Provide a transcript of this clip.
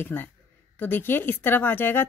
देखना है। तो देखिए इस तरफ आ जाएगा।